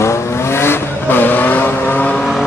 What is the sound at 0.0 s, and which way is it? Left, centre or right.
Vehicle, left.